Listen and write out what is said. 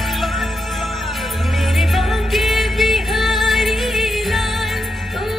मेरे बांके बिहारी लाल।